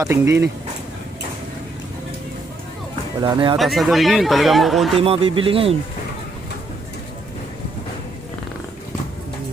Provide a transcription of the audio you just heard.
Ating din eh. Wala na yata sa gawin ngayon. Talagang kukunti yung mga bibili ngayon.